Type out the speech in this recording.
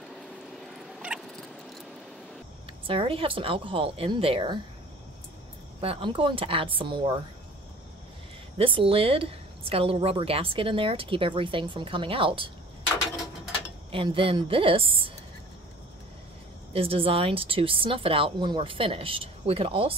So I already have some alcohol in there, but I'm going to add some more. This lid, it's got a little rubber gasket in there to keep everything from coming out. And then this is designed to snuff it out when we're finished. We could also